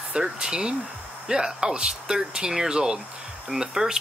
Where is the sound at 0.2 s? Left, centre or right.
Centre.